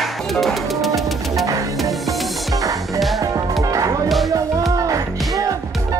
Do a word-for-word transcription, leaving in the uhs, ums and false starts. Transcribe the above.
Yo, yo, yo, wow! Come on!